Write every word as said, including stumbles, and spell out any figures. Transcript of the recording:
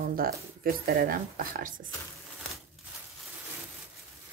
Onu da göstərərəm, baxarsınız.